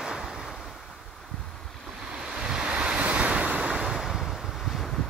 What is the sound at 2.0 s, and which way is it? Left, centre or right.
Waves, centre.